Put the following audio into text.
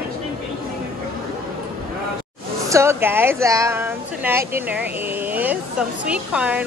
So guys, tonight dinner is some sweet corn.